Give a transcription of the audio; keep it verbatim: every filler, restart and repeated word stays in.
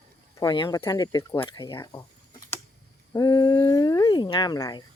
พ่อยังบ่ทันได้ไปกวาดขยะออก เอ้ย งามหลาย